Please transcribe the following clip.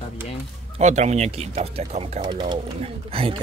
Está bien. Otra muñequita, usted como que solo una. Ay, qué.